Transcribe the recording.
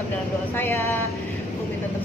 Dalam doa saya, Umi tetap.